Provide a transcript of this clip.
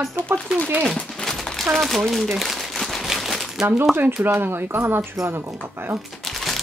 똑같은 게 하나 더 있는데 남동생이 주라는 거 이거 하나 주라는 건가 봐요.